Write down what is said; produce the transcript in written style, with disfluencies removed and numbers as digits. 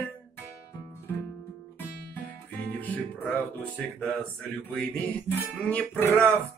Видевший правду всегда за любыми неправдами.